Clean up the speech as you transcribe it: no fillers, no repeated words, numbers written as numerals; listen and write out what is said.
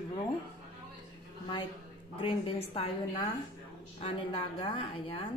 May green beans tayo na nilaga. Ayan.